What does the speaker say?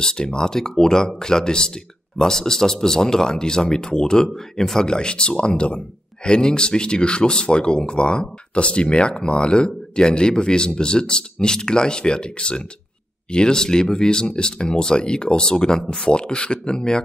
Systematik oder Kladistik. Was ist das Besondere an dieser Methode im Vergleich zu anderen? Hennings wichtige Schlussfolgerung war, dass die Merkmale, die ein Lebewesen besitzt, nicht gleichwertig sind. Jedes Lebewesen ist ein Mosaik aus sogenannten fortgeschrittenen Merkmalen.